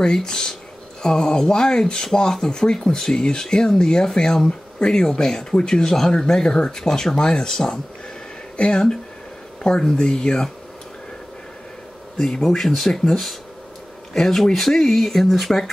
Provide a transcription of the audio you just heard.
Creates a wide swath of frequencies in the FM radio band, which is 100 megahertz plus or minus some. And, pardon the motion sickness, as we see in the spectrum.